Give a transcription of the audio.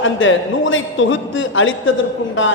அந்த நூலை தொகுத்து அளித்ததற்குண்டான.